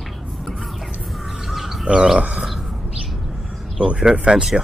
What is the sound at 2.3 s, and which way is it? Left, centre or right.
Speech, centre.